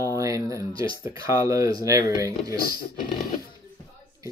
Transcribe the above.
and just the colours and everything. Just.